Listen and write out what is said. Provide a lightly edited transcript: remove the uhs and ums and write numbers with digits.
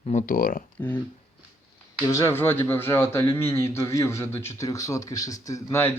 Мотора. Мгм. І вже вроді би вже от алюміній довів вже до 406, навіть.